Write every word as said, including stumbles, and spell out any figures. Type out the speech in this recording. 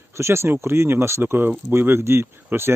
В сучасній Україні внаслідок бойових дій росіян.